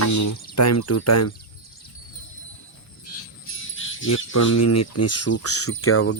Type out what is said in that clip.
Time to time, એક પણ મિનિટની સુખ ચૂક્યા વગર.